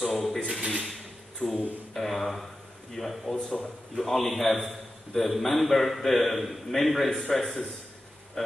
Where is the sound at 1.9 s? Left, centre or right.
Centre.